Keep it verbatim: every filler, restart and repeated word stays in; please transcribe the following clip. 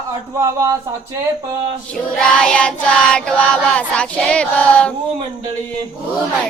आठवावा साक्षेप. शिवरायांचा आठवावा साक्षेप. भूमंडळी. भूमंडळी.